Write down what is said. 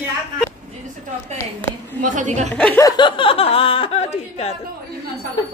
Jeans top तो है नहीं। मौसा जी का। ठीक है।